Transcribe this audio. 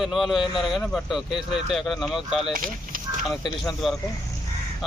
Involve అయి ఉన్నారు కానీ బట్ కేసులు అయితే ఎక్కడ నమోదు కాలేదు మనకు తెలిసినంత వరకు.